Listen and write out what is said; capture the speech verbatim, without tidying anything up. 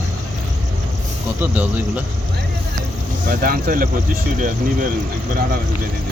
কত দেওয়া যায় এগুলো? ভাই, দাম চাইলে পঁচিশশো টাকা, নিবেন একবার আঠারোশো টাকা দিয়ে।